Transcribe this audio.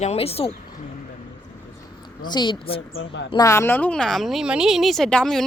ยังไม่สุก สี หนามนะลูกหนามนี่มานี่นี่เสร็จดำอยู่